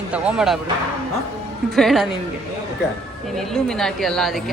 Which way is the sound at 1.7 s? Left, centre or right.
Centre.